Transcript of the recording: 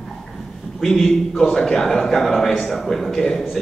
Quindi cosa accade? La Camera resta quella che è.